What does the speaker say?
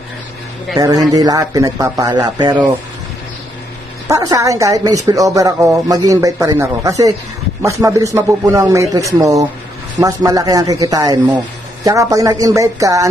Pero hindi lahat pinagpapala. Pero para sa akin, kahit may spillover ako, mag-invite pa rin ako. Kasi mas mabilis mapupuno ang matrix mo, mas malaki ang kikitain mo. Tsaka pag nag-invite ka,